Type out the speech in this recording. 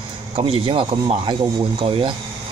咁而因為佢買個玩具咧。